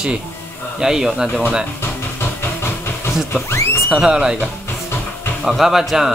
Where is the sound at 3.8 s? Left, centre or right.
Centre.